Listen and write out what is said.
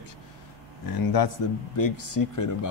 And that's the big secret about.